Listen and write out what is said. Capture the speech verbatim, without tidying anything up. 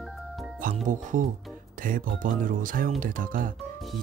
광복 후 대법원으로 사용되다가.